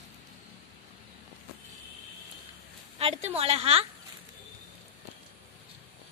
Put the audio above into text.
அடுத்து மிளகா.